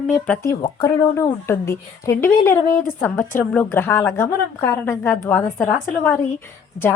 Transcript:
ప్రతి ఒక్కరిలోనూ ఉంటుంది. 2025 సంవత్సరంలో గ్రహాల గమనం కారణంగా ద్వాదశ రాశుల వారి